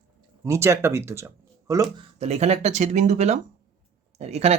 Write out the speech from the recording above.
নিচে একটা বৃত্তচাপ হলো। তাহলে এখানে একটা ছেদবিন্দু পেলাম আর এখানে।